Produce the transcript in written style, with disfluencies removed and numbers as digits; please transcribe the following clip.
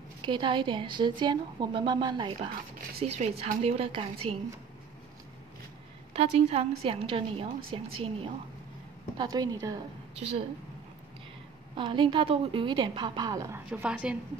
给他一点时间，我们慢慢来吧，细水长流的感情。他经常想着你哦，想起你哦，他对你的就是令他都有一点怕怕了，就发现。